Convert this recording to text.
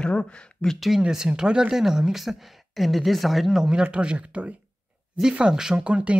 Error between the centroidal dynamics and the desired nominal trajectory. The function contains